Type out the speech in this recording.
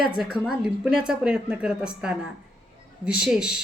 जखमा लिंपण्याचा प्रयत्न करत असताना विशेष.